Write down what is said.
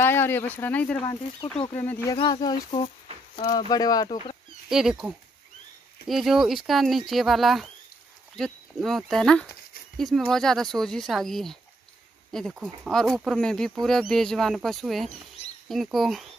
गाय और ये बछड़ा ना इधर बांधे, इसको टोकरे में दिया घास और इसको बड़े वाला टोकरा। ये देखो, ये जो इसका नीचे वाला जो होता है ना, इसमें बहुत ज़्यादा सोजिश आ गई है, ये देखो। और ऊपर में भी पूरे बेजबान पशु है, इनको।